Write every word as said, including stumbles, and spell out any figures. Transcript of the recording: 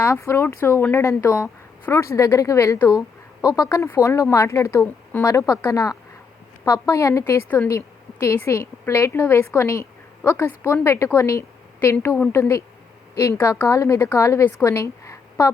Fruits ఉండడంతో fruits దగ్గరికి వెళ్తూ ఓ పక్కన ఫోన్లో మాట్లాడుతూ మరో పక్కన పప్పాయాన్ని తీస్తుంది. తీసి ప్లేట్లో వేసుకొని ఒక స్పూన్ పెట్టుకొని తింటూ ఉంటుంది. ఇంకా కాలు మీద కాలు వేసుకొని.